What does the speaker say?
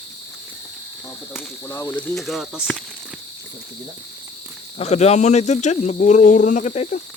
Dapat ako kukulangon na din na gatas. Sige na. Ah, kadamo na ito, Chad. Mag-uro-uro na kita ito.